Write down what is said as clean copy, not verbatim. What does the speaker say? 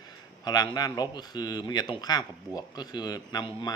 พลังด้านลบก็คือมันจะตรงข้ามกับบวกก็คือนำมา